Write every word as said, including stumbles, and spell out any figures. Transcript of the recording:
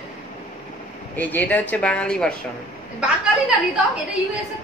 এই যে এটা হচ্ছে বাঙালি ভার্সন। বাঙালি না রিদম, এটা ইউএসএ।